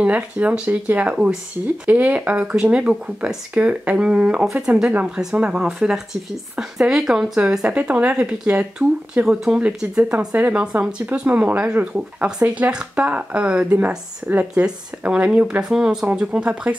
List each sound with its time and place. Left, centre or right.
0.0 s speech: centre